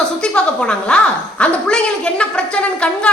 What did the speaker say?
சுத்தி பார்க்க போனாங்களா? அந்த பிள்ளைங்களுக்கு என்ன பிரச்சனைன்னு.